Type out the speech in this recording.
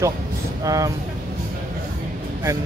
Shops and